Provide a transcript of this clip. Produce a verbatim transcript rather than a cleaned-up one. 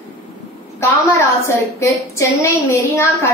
காமராசருக்கு Chennai Marina.